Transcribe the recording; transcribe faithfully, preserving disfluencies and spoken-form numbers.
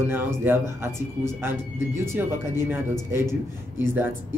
Journals, they have articles, and the beauty of academia dot edu is that.